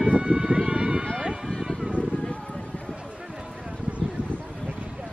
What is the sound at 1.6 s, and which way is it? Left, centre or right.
Music, centre.